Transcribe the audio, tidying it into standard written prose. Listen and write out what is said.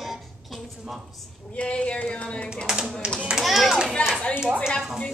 Canada Moose. Yay, Ariana and Canada Moose. No. Way too fast. I didn't even say half the.